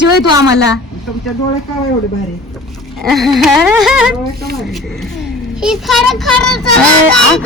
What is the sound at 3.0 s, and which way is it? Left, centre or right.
Child singing, centre.